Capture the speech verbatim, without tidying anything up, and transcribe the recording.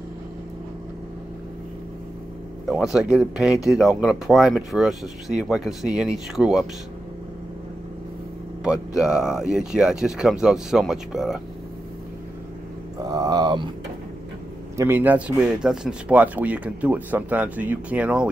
And once I get it painted, I'm gonna prime it first to see if I can see any screw-ups. But, uh, it, yeah, it just comes out so much better. Um, I mean, that's where, that's in spots where you can do it. Sometimes you can't always.